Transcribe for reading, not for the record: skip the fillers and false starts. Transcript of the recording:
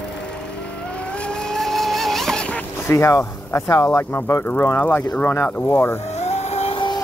See how, that's how I like my boat to run. I like it to run out the water.